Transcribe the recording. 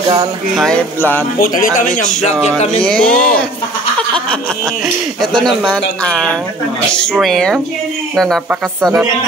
High blood. Oh, tali tamen yung vlog ya tamen ko. Yes. Ito naman ang shrimp na napakasarap.